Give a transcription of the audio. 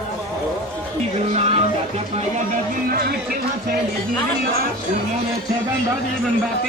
দিবেন না, টাকা পাইয়া দেবেন না, কেউ চাইলে দিবেন না, মরেছে বান্ধা দেবেন বাপে।